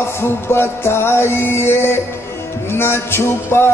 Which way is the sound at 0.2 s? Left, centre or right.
Left.